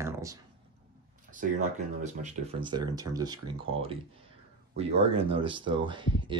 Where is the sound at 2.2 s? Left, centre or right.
Centre.